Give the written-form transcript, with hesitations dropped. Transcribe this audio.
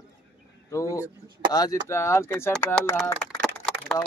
तो आज ट्रायल कैसा ट्रायल रहा बताओ।